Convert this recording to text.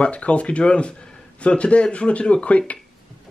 Back to Kolsky Drones. So today I just wanted to do a quick